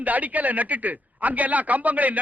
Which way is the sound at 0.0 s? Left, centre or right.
Right.